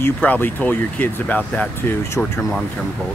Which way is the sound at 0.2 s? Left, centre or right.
Left.